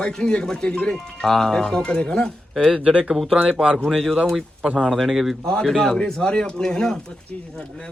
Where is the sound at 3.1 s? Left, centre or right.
Centre.